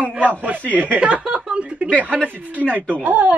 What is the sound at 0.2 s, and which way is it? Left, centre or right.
Speech, right.